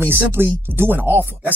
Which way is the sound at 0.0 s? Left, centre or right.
Right.